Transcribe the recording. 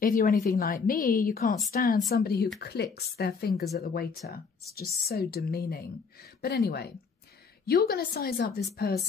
If you're anything like me, you can't stand somebody who clicks their fingers at the waiter. It's just so demeaning. But anyway, you're going to size up this person.